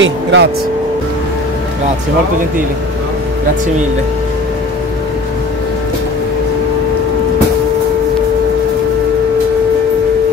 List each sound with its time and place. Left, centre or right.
0.0 s speech: right